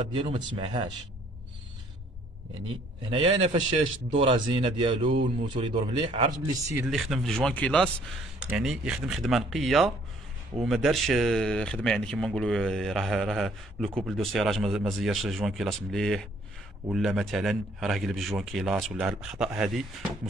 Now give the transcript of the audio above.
ديالو ما تسمعهاش. يعني هنايا أنا فاش شفت الدورة زينة ديالو والموتور يدور مليح، عرفت بلي السيد اللي خدم في joint culasse يعني يخدم خدمة نقية وما دارش خدمة، يعني كيما نقولوا راه le couple de serrage ما زيرش joint culasse مليح، ولا مثلا راه قلب joint culasse ولا الأخطاء هذه.